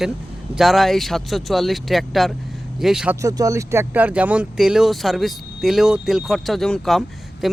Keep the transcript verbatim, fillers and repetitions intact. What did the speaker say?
যারা এই সাতশো চুয়াল্লিশ ট্র্যাক্টর, যে সাতশো চুয়াল্লিশ ট্র্যাক্টর যেমন তেলেও সার্ভিস, তেলেও তেল খরচাও যেমন কম, তেমনি।